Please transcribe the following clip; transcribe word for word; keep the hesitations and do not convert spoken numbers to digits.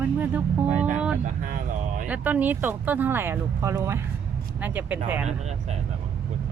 เพื่อนๆทุกค ใบด่าง น ใบละห้าร้อย แล้วต้นนี้ตกต้นเท่าไหร่อะลูกพอรู้ไหมน่าจะเป็นแสน น่าจะแสนละมั้งคุณ